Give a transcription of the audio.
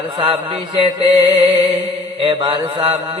26-এতে, এবার 26।